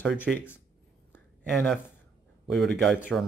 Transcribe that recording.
Two checks. And if we were to go through and